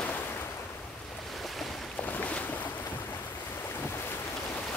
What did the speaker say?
(no speech)